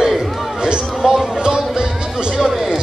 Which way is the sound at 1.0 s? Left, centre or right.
Centre.